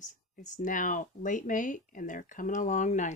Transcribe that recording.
It's now late May and they're coming along nicely.